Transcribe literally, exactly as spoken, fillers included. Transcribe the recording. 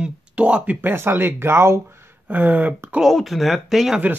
Top, peça legal. Uh, Cloth, né? Tem a versão.